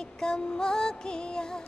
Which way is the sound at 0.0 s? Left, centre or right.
Centre.